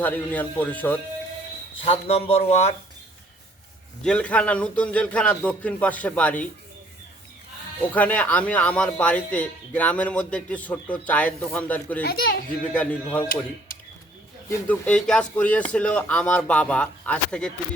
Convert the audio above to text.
Union পরিষদ, 7 নম্বর word, জেলখানা, নতুন জেলখানা দক্ষিণ পাশে বাড়ি। ওখানে আমি আমার বাড়িতে গ্রামের মধ্যে একটি ছোট্ট চায়ের দোকানদার করে জীবিকা নির্বাহ করি। কিন্তু এই কাজ করিয়েছিল আমার বাবা আজ থেকে 30।